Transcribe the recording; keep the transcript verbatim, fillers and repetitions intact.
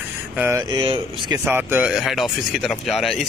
उसके साथ head office की तरफ जा रहा है। इस।